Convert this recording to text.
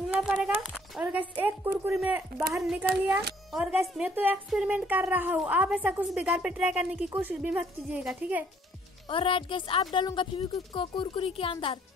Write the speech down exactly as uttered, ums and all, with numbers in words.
पड़ेगा। और गाइस एक कुरकुरी में बाहर निकल लिया। और गाइस मैं तो एक्सपेरिमेंट कर रहा हूँ, आप ऐसा कुछ भी घर पे ट्राई करने की कोशिश भी मत कीजिएगा, ठीक है। और राइट गाइस आप डालूंगा फेविक्विक को कुरकुरी के अंदर।